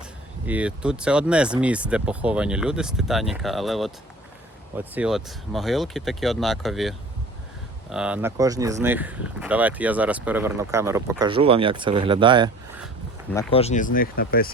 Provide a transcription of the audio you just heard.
І тут це одне з місць, де поховані люди з Титаніка, але от оці от могилки такі однакові. На кожній з них, давайте я зараз переверну камеру, покажу вам, як це виглядає. На кожній з них написано.